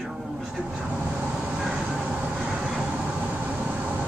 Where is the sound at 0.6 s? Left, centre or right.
Centre.